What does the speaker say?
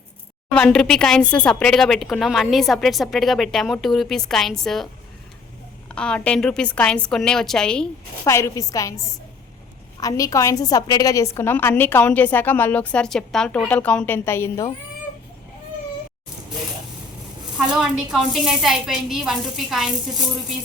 1 rupee coins సపరేట్గా పెట్టుకున్నాం. అన్నీ సపరేట్ సపరేట్గా పెట్టాము. 2 rupees coins, 10 rupees coins కొన్నే వచ్చాయి. 5 రూపీస్ కాయిన్స్, అన్ని కాయిన్స్ సపరేట్గా చేసుకున్నాం. అన్నీ కౌంట్ చేశాక మళ్ళీ ఒకసారి చెప్తాను టోటల్ కౌంట్ ఎంత అయ్యిందో. హలో అండి, కౌంటింగ్ అయితే అయిపోయింది. 1 rupee coins, 2 rupees.